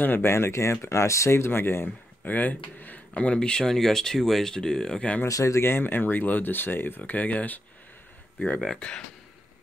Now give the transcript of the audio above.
In a bandit camp, and I saved my game, okay? I'm going to be showing you guys two ways to do it, okay? I'm going to save the game and reload the save, okay, guys? Be right back.